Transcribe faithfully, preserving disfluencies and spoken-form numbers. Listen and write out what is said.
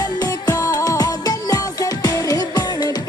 का गला से तेरे बन।